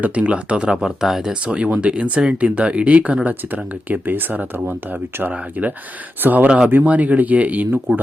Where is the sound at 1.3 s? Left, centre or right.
Centre.